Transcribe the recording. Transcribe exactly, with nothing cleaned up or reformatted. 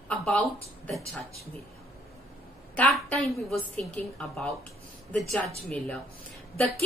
About the Judge Miller. That time he was thinking about the Judge Miller. The